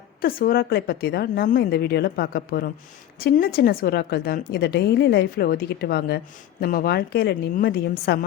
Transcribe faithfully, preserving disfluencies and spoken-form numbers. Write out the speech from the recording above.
பத்து சூறாக்களை பற்றி தான் நம்ம இந்த வீடியோவில் பார்க்க போகிறோம். சின்ன சின்ன சூறாக்கள் தான். இதை டெய்லி லைஃப்பில் ஒதுக்கிட்டு வாங்க. நம்ம வாழ்க்கையில் நிம்மதியும் சமா.